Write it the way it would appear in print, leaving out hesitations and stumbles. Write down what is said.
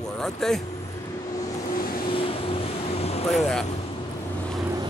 Aren't they? Look at that.